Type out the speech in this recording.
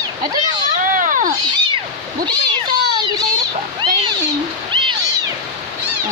Ito na nga! Buti pa yung isa, hindi mahirap pa painumin.